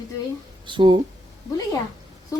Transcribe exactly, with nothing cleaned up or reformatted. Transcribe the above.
શું? ભૂલી ગયા? શું?